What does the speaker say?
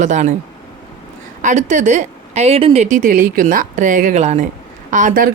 അടുത്തത് ഐഡൻറ്റിറ്റി തെളിയിക്കുന്ന രേഖകളാണ്. ആധാർ.